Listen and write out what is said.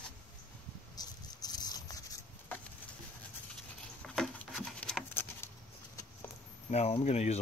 Now I'm going to use